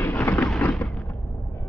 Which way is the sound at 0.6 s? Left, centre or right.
Left.